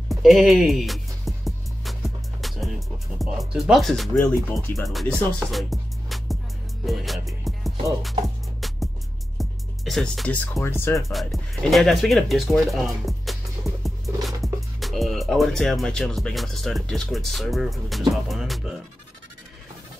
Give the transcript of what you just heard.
Hey! So I didn't go for the box. This box is really bulky, by the way. This house is like really heavy. Oh. It says Discord certified. And yeah, guys, speaking of Discord, I wouldn't say my channel is big enough to start a Discord server where people can just hop on, but